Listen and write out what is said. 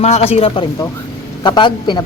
Makakasira pa rin to kapag.